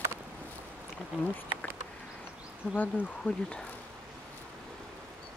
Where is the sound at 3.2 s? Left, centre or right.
Centre.